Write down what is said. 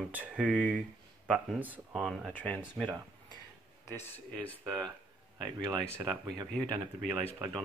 Two buttons on a transmitter. This is the 8 relay setup we have here. Don't have the relays plugged on.